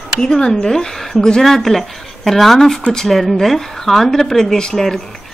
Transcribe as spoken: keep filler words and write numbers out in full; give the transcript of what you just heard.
இது வந்து குஜராத்தில் ரான் ஆஃப் குச்சிலேருந்து ஆந்திர பிரதேஷில் இருக்.